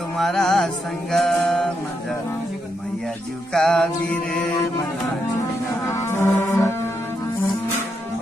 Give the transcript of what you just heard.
तुम्हारा संग मजा मैया जुका वीर मना।